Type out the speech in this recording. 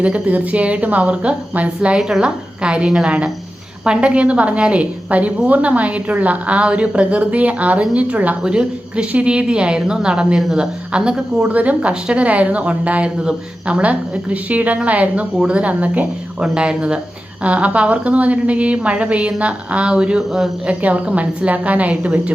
ഇതൊക്കെ തീർച്ചയായിട്ടും അവർക്ക് മനസ്സിലായിട്ടുള്ള കാര്യങ്ങളാണ്. പണ്ടൊക്കെ എന്ന് പറഞ്ഞാലേ പരിപൂർണമായിട്ടുള്ള ആ ഒരു പ്രകൃതിയെ അറിഞ്ഞിട്ടുള്ള ഒരു കൃഷിരീതിയായിരുന്നു നടന്നിരുന്നത്. അന്നൊക്കെ കൂടുതലും കർഷകരായിരുന്നു ഉണ്ടായിരുന്നതും. നമ്മൾ കൃഷിയിടങ്ങളായിരുന്നു കൂടുതൽ അന്നൊക്കെ ഉണ്ടായിരുന്നത്. അപ്പോൾ അവർക്കെന്ന് പറഞ്ഞിട്ടുണ്ടെങ്കിൽ മഴ പെയ്യുന്ന ആ ഒരു ഒക്കെ അവർക്ക് മനസ്സിലാക്കാനായിട്ട് പറ്റും.